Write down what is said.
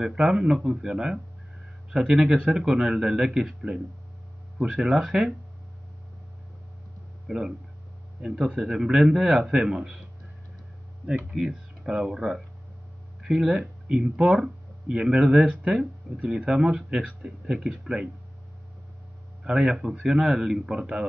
Fram no funciona, ¿eh? O sea, tiene que ser con el del X-Plane. Fuselaje, perdón. Entonces en Blender hacemos X para borrar, file, import, y en vez de este utilizamos este, X-Plane. Ahora ya funciona el importador.